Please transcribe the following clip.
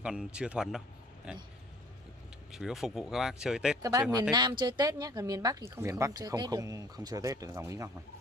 Còn chưa thuần đâu. Đấy. Chủ yếu phục vụ các bác chơi Tết. Các bác miền Tết. Nam chơi Tết nhé, còn miền Bắc thì không miền Bắc thì không chơi Tết được dòng Ý Ngọc này.